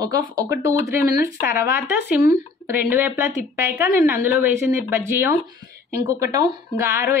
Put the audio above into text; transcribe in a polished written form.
ఒక 2-3 మినిట్స్ తర్వాత సిమ్ రెండు వైపులా తిప్పాక నేను అందులో వేసింది బజ్జీయో ఇంకొకటో గారో.